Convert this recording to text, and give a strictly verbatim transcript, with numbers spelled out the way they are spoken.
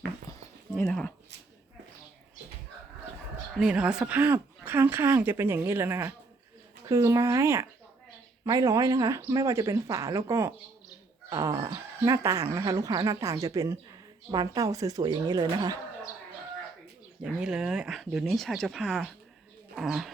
นี่นะคะ นี่นะคะ สภาพข้างๆจะเป็นอย่างนี้เลยนะคะ คือไม้อะ ไม้ร้อยนะคะ ไม่ว่าจะเป็นฝาแล้วก็ เอ่อหน้าต่างนะคะ ลูกค้าหน้าต่างจะเป็น บานเต้าสวยๆอย่างนี้เลยนะคะ อย่างนี้เลยอ่ะเดี๋ยวนี้ชาจะพา อ่า